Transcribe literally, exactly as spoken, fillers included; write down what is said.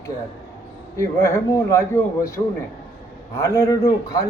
કે એ વહેમું લાગ્યું વસુને, હાલરડું ખાલી.